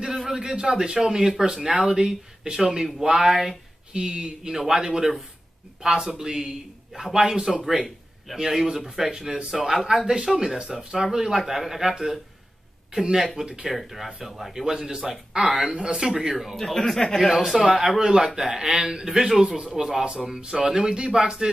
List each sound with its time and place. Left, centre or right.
0.0 s a man's voice: centre
3.9 s a man's voice: right
13.7 s speech: centre; by 15.0 s right
15.4 s a man's voice: centre
15.7 s a man's voice: right; by 16.7 s centre
16.7 s speech: centre
17.5 s a man's voice: centre